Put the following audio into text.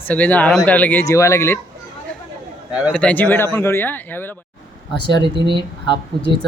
सगळेजण आराम करायला गेले, जेवायला गेलेत, तर त्यांची भेट आपण करूया यावेळेला. अशा रीतीने हा पूजेचा.